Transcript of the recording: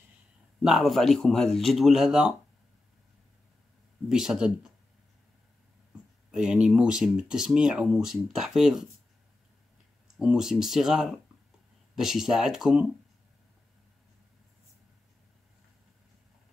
نعرض عليكم هذا الجدول هذا بصدد يعني موسم التسميع وموسم التحفيظ وموسم الصغار باش يساعدكم.